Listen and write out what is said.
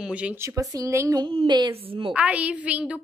Gente, tipo assim, nenhum mesmo. Aí, vindo